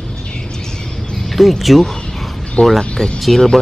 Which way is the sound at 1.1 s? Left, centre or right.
Centre.